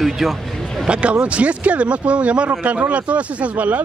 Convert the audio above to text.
Yo. Está cabrón, si es que además podemos llamar rock and roll a todas esas baladas.